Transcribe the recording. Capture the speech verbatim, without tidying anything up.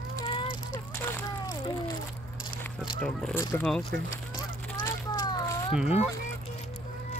ছোট্ট বার্ড, ওকে। হুম।